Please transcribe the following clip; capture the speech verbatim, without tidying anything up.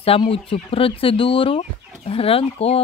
Саму цю процедуру ранкову.